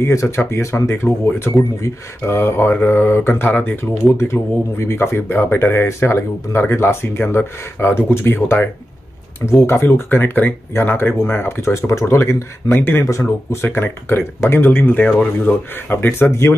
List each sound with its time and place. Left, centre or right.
0.0 s speech: left
12.6 s speech: left
13.1 s speech: left